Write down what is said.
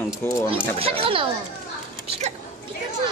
않고 한번 해보자. 피카츄가 나와. 피카츄.